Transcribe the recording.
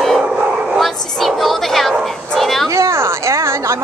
Wants to see all the happenings, you know? Yeah, and I'm